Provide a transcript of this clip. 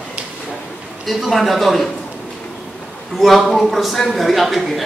Itu mandatori. 20% dari APBN.